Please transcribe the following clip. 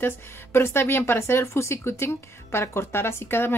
Pero está bien para hacer el fussy cutting, para cortar así cada